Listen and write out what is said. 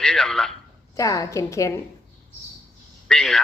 คือกันล่ะ จ้า แข็งๆ วิ่ง